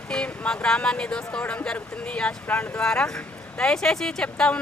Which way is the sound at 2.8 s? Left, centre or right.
Centre.